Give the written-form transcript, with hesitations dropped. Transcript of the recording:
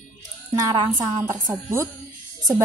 Nah, rangsangan tersebut